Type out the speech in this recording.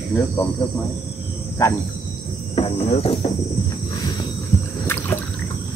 Nước còn thức mấy canh nước.